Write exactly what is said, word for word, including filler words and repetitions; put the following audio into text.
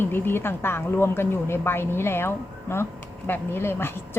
งดีๆ ต่างๆ รวมกันอยู่ในใบนี้แล้วเนาะแบบนี้เลยไหม